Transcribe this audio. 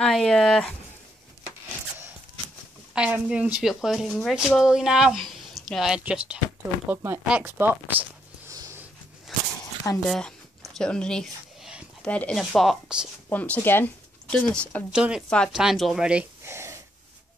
I am going to be uploading regularly now. I just have to unplug my Xbox and put it underneath my bed in a box once again. I've done it 5 times already.